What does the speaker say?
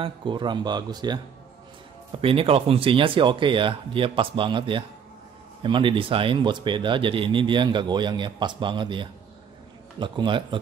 Kurang bagus ya. Tapi ini kalau fungsinya sih oke ya, dia pas banget ya. Memang didesain buat sepeda, jadi ini dia nggak goyang ya, pas banget ya. Lekung.